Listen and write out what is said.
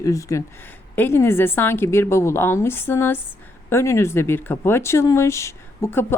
Üzgün. Elinize sanki bir bavul almışsınız. Önünüzde bir kapı açılmış. Bu kapı